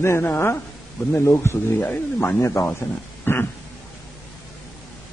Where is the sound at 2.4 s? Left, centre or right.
Left.